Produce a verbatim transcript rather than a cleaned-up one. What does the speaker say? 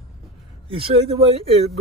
You see the way it